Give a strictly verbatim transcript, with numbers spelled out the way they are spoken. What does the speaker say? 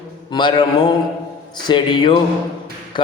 மரமோ செடியோ.